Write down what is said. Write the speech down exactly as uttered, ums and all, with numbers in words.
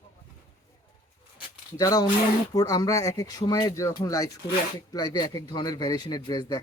যারা অন্য অন্য আমরা এক এক সময়ে যখন লাইভ করি, এক এক লাইভে এক এক ধরনের ভ্যারিয়েশনের ড্রেস দেখা।